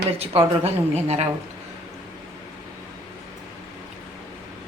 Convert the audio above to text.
मिरची पावडर घालून घेणार आहोत.